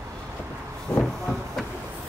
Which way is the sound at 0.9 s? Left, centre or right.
Left.